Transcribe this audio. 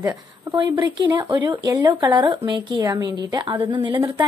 അപ്പോൾ ഈ ബ്രിക്കിന് ഒരു yellow colour make ചെയ്യാൻ വേണ്ടിയിട്ട് അതൊന്ന് നിലനിർത്താൻ.